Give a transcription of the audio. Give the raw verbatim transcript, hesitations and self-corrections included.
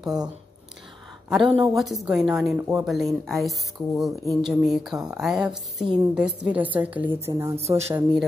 I don't know what is going on in Oberlin High School in Jamaica. I have seen this video circulating on social media.